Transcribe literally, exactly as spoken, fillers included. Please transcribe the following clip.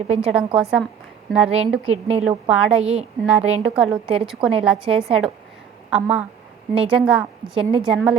తెరిపించడం కోసం నా రెండు కిడ్నీలు పాడయి నా రెండు కళ్ళు తెరుచుకునేలా చేశాడు. అమ్మా, నిజంగా ఎన్ని జన్మలు.